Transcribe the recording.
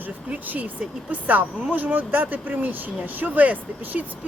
Включився і писав: ми можемо дати приміщення, що вести, пишіть.